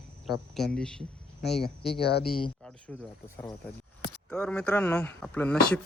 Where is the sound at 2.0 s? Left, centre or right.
Left.